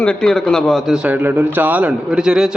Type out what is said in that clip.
കെട്ടി കിടക്കുന്ന ഭാഗത്തിന് സൈഡിലായിട്ട് ഒരു ചാലുണ്ട്, ഒരു ചെറിയ.